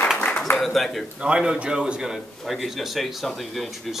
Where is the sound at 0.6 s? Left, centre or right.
Centre.